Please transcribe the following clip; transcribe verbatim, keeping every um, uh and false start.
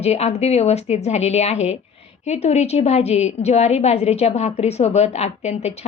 अगदी व्यवस्थित झालेली आहे. ही तुरीची भाजी ज्वारी बाजरीच्या भाकरीसोबत अत्यंत छान.